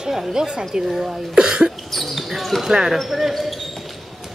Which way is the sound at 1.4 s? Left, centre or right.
Centre.